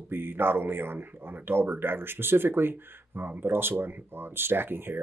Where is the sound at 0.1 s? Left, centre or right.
Right.